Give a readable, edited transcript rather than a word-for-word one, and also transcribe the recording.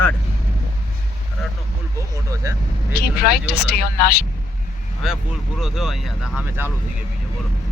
અરડનો પુલ બહુ મોટો છે. 2 kilometre Keep right to stay on National. હવે પુલ પૂરો થયો અહીંયા તો સામે ચાલુ થઈ ગયો બીજો, બોલો.